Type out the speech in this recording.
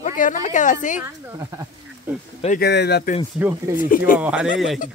Porque yo no me quedo así. Es que de la tensión que iba a bajar ella.